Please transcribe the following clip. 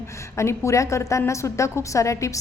आणि पुऱ्या करताना सुद्धा खूप साऱ्या टिप्स.